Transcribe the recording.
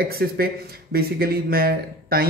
Axis पे basically मैं time.